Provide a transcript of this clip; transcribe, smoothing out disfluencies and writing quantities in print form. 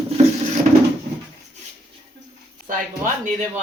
Saygı var, nide.